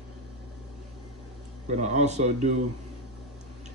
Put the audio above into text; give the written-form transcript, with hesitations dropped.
But I also do